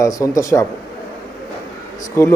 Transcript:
సొంత షాపు. స్కూల్లో.